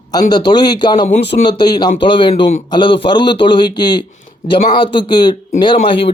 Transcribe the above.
அந்த தொழுகைக்கான முன் சுன்னத்தை நாம் தொழ வேண்டும். அல்லது ஃபர்லு தொழுகைக்கு ஜமாஅத்துக்கு நேரமாகி.